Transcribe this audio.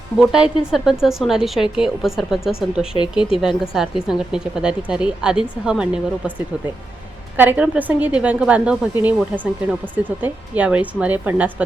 बोटा येथील सरपंच सोनाली शेळके, उपसरपंच संतोष शेळके, दिव्यांग सारथी संघटनेचे पदाधिकारी आदींसह मान्यवर उपस्थित होते. कार्यक्रम प्रसंगी दिव्यांग बांधव भगिनी मोठ्या संख्येने उपस्थित होते. यावेळी सुमारे 50.